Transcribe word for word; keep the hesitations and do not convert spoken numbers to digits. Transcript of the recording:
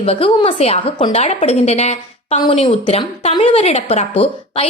வெகு விமர்சையாக கொண்டாடப்படுகின்றன. பங்குனி உத்திரம், தமிழ் வருட பிறப்பு.